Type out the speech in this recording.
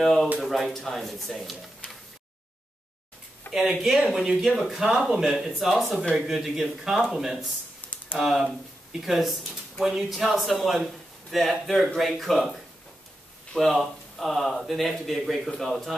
Know the right time in saying it. And again, when you give a compliment, it's also very good to give compliments because when you tell someone that they're a great cook, well, then they have to be a great cook all the time.